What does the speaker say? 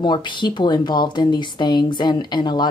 More people involved in these things, and a lot